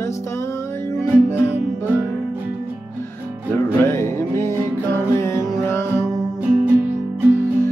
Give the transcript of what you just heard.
I remember the rain be coming round.